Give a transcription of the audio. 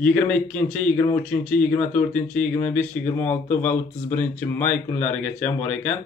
22, 23, 24, 25, 26 va 31 may kunlarigacha bor ekan.